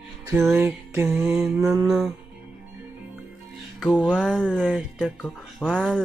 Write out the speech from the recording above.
Tlikinunu. Kualehta.